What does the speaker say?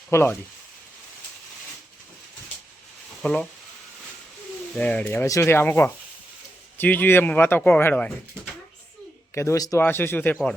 ખોલો હજી, ખોલો. રેડી. હવે શું છે આમાં કહો? ચીવ ચીવ એમ વાતો કહો હેડવાય કે દોસ્તો, આ શું શું છે કોણ?